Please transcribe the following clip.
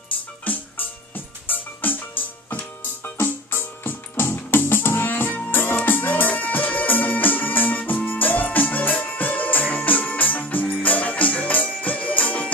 (no speech)